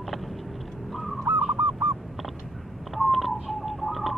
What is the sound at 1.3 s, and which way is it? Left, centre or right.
Goose, right.